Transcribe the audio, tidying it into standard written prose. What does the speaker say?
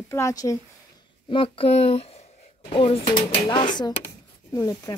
Place, numai că orzul îl lasă, nu le prea.